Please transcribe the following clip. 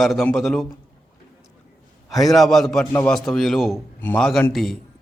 దంపతులు, హైదరాబాద్ పట్టణ వాస్తవ్యులు మాగంటి.